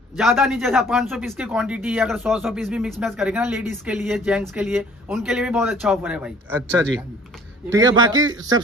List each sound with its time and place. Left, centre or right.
0.2 s speech: centre
7.7 s a man's voice: centre